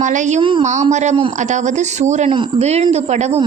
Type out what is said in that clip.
மலையும் மாமரமும் அதாவது சூரனும் வீழ்ந்து படவும்.